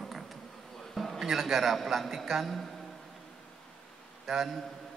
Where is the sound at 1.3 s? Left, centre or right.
Centre.